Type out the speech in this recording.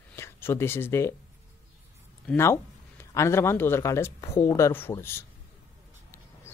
So this is the, now another one, those are called as fodder foods.